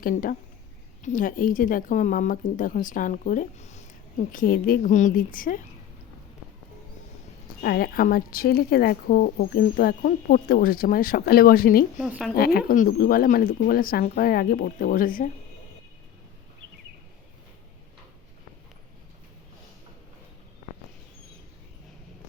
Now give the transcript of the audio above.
চিকেনটা। আর এই যে দেখো আমার মাম্মা কিন্তু এখন স্নান করে খেয়ে দিয়ে ঘুম দিচ্ছে। আর আমার ছেলেকে দেখো, ও কিন্তু এখন পড়তে বসেছে, মানে সকালে বসেনি, এখন দুপুরবেলা, মানে দুপুরবেলা স্নান করার আগে পড়তে বসেছে।